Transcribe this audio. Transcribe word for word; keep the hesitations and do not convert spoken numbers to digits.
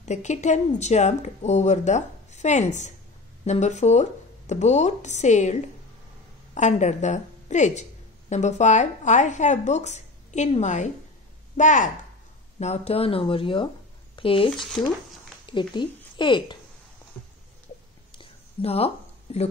The kitten jumped over the fence. Number four, the boat sailed under the bridge. Number five, I have books in my bag. Now turn over your page to eighty-eight. Now look.